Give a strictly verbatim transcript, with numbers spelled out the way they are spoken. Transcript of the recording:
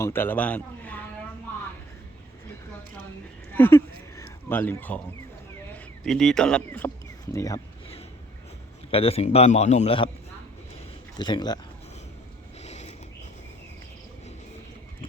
ของแต่ละบ้าน บ้านริมคลอง ยินดีต้อนรับครับ นี่ครับ ก็จะถึงบ้านหมอหนุ่มแล้วครับ จะถึงแล้ว